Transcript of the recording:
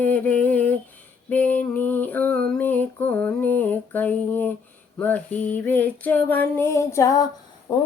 રે બેની, અમે કોને કહીએ? મહી વેચવાને જા.